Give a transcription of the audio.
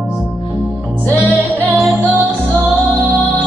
Secretos son.